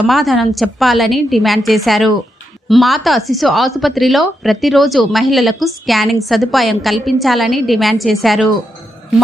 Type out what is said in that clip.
సమాధానం చెప్పాలని డిమాండ్ చేశారు. మాతా శిశు ఆసుపత్రిలో ప్రతిరోజు మహిళలకు స్కానింగ్ సదుపాయం కల్పించాలని డిమాండ్ చేశారు.